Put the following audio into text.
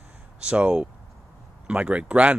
So my great-grand.